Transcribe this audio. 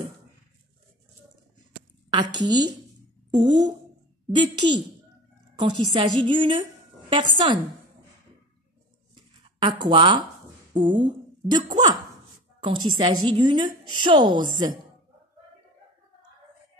À qui ou de qui quand il s'agit d'une personne. À quoi ou de quoi quand il s'agit d'une chose.